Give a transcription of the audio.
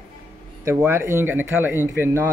The white ink and the color ink will not